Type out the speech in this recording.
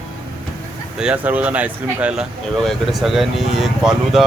तर या सर्वजण आईस्क्रीम खायला. हे बघा, इकडे सगळ्यांनी एक फालुदा.